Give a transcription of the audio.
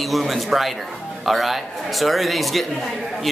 Lumens brighter. All right, so everything's getting,